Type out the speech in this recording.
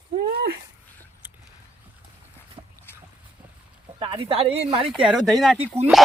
તારી તારી મારી તેરો થઈ નાખી કુનું.